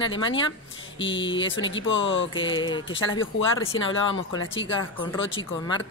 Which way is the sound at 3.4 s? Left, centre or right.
Left.